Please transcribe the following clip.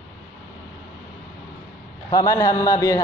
Faman hamma.